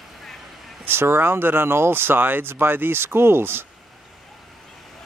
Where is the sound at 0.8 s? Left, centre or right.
Right.